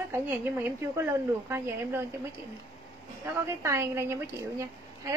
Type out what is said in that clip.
Cả nhà, nhưng mà em chưa có lên được ha, giờ em lên cho mấy chị này. Nó có cái tay đây nha mấy chị nha. Hai.